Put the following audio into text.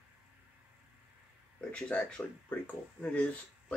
Which is actually pretty cool. And it is